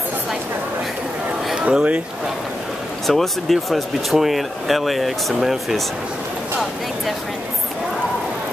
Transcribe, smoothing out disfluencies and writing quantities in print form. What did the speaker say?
It's like home. Really? So what's the difference between LAX and Memphis? Oh, big difference.